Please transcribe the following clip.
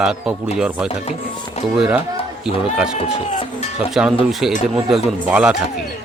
হাত পা পুড়ে যাওয়ার ভয় থাকে, তবু এরা কীভাবে কাজ করছে। সবচেয়ে আনন্দের বিষয়, এদের মধ্যে একজন বালা থাকে।